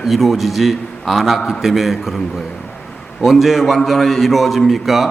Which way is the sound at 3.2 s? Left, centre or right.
Centre.